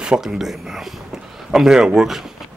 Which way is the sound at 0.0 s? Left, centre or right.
Centre.